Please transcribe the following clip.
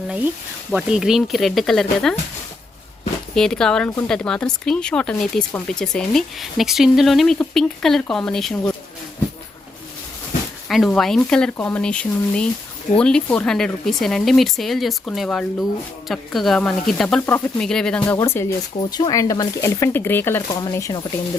ఉన్నాయి. బాటిల్ గ్రీన్కి red colour కదా. ఏది కావాలనుకుంటే అది మాత్రం స్క్రీన్ షాట్ అనేది తీసి పంపించేసేయండి. నెక్స్ట్ ఇందులోనే మీకు pink colour combination కూడా and wine colour combination ఉంది. ఓన్లీ 400 రూపీసేనండి. మీరు సేల్ చేసుకునే వాళ్ళు చక్కగా మనకి డబుల్ ప్రాఫిట్ మిగిలే విధంగా కూడా సేల్ చేసుకోవచ్చు. అండ్ మనకి elephant grey colour combination ఒకటి ఇందులో.